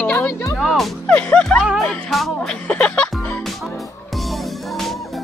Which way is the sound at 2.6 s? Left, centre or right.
Centre.